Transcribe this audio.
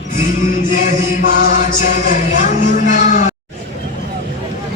Vindhya Himachal Yamuna.